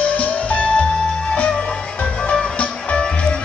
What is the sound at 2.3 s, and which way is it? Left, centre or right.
Music, centre.